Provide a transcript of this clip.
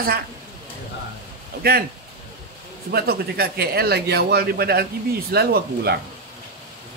Masak. Kan? Sebab tu aku cakap KL lagi awal daripada RTB. Selalu aku ulang.